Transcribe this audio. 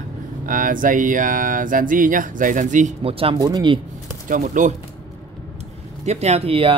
Giày dàn di nhá, giày dàn di 140.000 cho một đôi. Tiếp theo thì.